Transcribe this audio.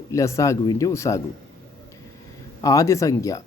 ലസാഗു into ഉസാഗു. ആദ്യ സംഖ്യ.